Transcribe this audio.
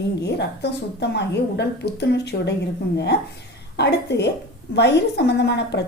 நீங்கி ரத்தம் சுத்தமாகி உடல் புத்துணர்ச்சியோடு இருக்குங்க. அடுத்து வயிறு சம்மந்தமான